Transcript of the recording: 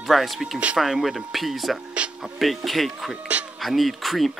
Rice, we can find where them peas at. I bake cake quick, I need cream.